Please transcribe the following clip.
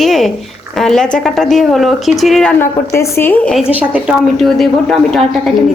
দিয়ে লেচা কাটা দিয়ে হলো খিচুড়ি রান্না করতেছি। এই যে সাথে টমেটো দেবো, টমেটো আরেকটা কেটে।